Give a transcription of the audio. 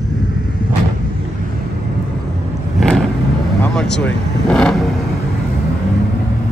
Einmal zeigen.